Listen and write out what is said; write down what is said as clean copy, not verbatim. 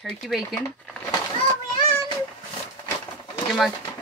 Turkey bacon. ¿Qué más?